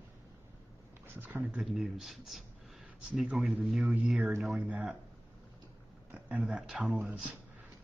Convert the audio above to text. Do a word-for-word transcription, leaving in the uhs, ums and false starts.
So it's kind of good news. It's, it's neat going into the new year knowing that the end of that tunnel is